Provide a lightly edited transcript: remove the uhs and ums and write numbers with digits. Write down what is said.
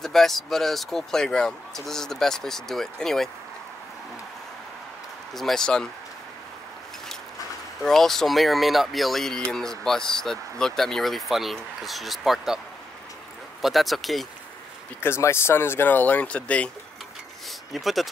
The best, but a school playground. So this is the best place to do it. Anyway, this is my son. There also may or may not be a lady in this bus that looked at me really funny because she just parked up. But that's okay, because my son is gonna learn today. You put the